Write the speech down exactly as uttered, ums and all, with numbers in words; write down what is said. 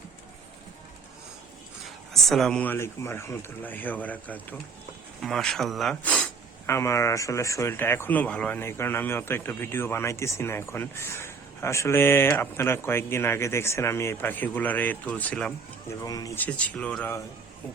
আসসালামু আলাইকুম রহমতুল্লাহি বারাকাতু। মাশাল্লাহ, আমার আসলে শরীরটা এখনো ভালো হয় নাই, কারণ আমি অত একটা ভিডিও বানাইতেছি না এখন। আসলে আপনারা কয়েকদিন আগে দেখছেন আমি এই পাখিগুলারে তুলছিলাম এবং নিচে ছিল ওরা।